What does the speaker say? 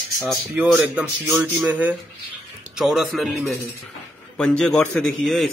Pure एकदम purity में है, चौरस नल्ली में है। पंजे गौर से देखिए।